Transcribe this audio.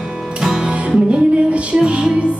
Мне не легче жить.